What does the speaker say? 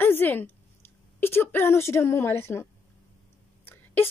እንዜን ኢትዮጵያኖች ደግሞ ማለት ነው።